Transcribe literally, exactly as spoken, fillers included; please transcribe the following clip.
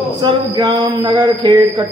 सर्व ग्राम नगर खेड़।